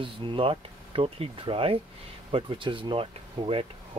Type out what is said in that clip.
Is not totally dry, but which is not wet.